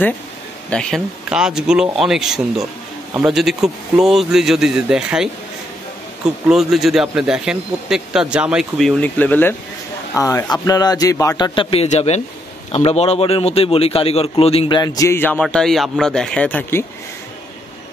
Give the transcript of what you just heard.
দেখেন কাজগুলো অনেক সুন্দর। আমরা যদি খুব ক্লোজলি যদি দেখাই, খুব ক্লোজলি যদি আপনি দেখেন, প্রত্যেকটা জামাই খুব ইউনিক লেভেলের। আর আপনারা যে বাটারটা পেয়ে যাবেন, আমরা বরাবরের মতোই বলি, কারিগর ক্লোদিং ব্র্যান্ড যেই জামাটাই আমরা দেখায় থাকি।